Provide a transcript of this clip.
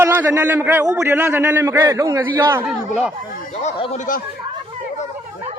လမ်းစဉ်နဲ့လည်း မကိုက်၊ ဥပဒေလမ်းစဉ်နဲ့လည်း မကိုက်၊ လုံးငယ်စီရ။